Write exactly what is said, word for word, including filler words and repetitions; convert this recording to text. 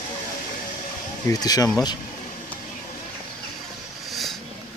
İhtişam var.